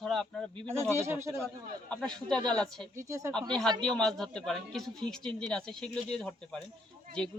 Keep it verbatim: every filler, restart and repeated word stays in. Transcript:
ধরা আপনারা বিভিন্নভাবে ধরতে পারেন। আপনার সুতা জাল আছে, আপনি হাত দিয়েও মাছ ধরতে পারেন, কিছু ফিক্সড ইঞ্জিন আছে সেগুলো দিয়ে ধরতে পারেন, যেগুলো।